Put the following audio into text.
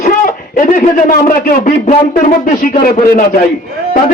এ দেখে যেন আমরা কেউ বিভ্রান্তের মধ্যে শিকারে পড়ে না যাই। তাদের।